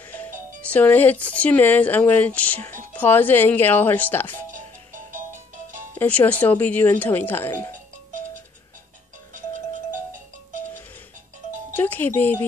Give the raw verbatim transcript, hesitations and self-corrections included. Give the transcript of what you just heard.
So when it hits two minutes, I'm gonna ch- pause it and get all her stuff. And she'll still be doing tummy time. It's okay, baby.